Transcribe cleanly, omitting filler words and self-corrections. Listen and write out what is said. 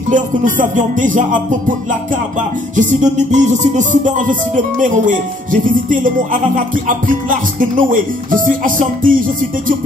Que nous savions déjà à propos de la Kaaba. Je suis de Nubie, je suis de Soudan, je suis de Méroé. J'ai visité le mont Ararat qui abrite l'arche de Noé. Je suis Ashanti, je suis d'Éthiopie.